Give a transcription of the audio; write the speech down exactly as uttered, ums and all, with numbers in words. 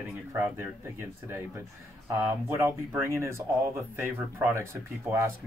Getting a crowd there again today. But um, what I'll be bringing is all the favorite products that people ask me.